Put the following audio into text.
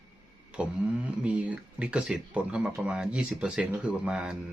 ผมมีลิขสิทธิ์ปนเข้ามาประมาณ 20%ก็คือประมาณ